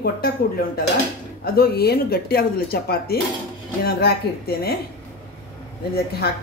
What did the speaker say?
ಕೊಟ್ಟ ಕೂಡಲೇ ಉಂಟಲ್ಲ, ಅದು ಏನು ಗಟ್ಟಿ ಆಗೋದಿಲ್ಲ ಚಪಾತಿ. ನಾನು ಹಾಕಿಡ್ತೇನೆ, ಇದಕ್ಕೆ.